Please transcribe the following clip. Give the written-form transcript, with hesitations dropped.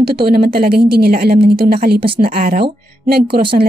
Totoo naman talaga hindi nila alam na nitong nakalipas na araw, nag-cross ang